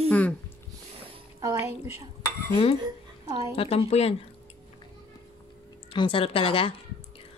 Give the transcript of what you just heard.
Awayin ko siya. Hmm? Awayin. Tatampo yan. Ang sarap talaga.